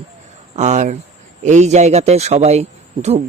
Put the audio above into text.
আর এই জায়গাতে সবাই ধূপ।